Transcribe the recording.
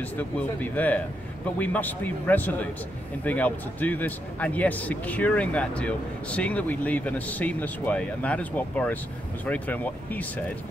That will be there. But we must be resolute in being able to do this, and yes, securing that deal, seeing that we leave in a seamless way, and that is what Boris was very clear on what he said.